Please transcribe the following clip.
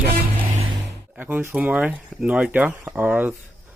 এখন সময় 9টা, আর।